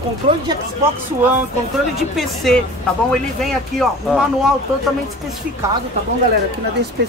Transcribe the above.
Controle de Xbox One, controle de PC, tá bom? Ele vem aqui, ó, um manual totalmente especificado, tá bom, galera? Aqui na DSP.